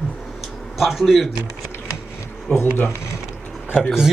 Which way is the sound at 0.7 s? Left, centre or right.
Centre.